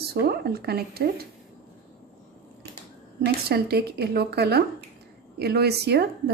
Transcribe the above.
So I'll connect it. Next I'll take yellow color. Yellow is here.